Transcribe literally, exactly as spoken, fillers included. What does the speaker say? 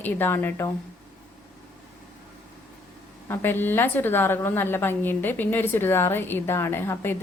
ഇതാണ് കേട്ടോ. അപ്പോൾ എല്ലാ ചുരിദാറുകളും നല്ല ഭംഗിയുണ്ട്. പിന്നെ ഒരു ചുരിദാർ ഇതാണ്. അപ്പോൾ ഇത്.